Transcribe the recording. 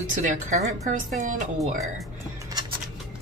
To their current person, or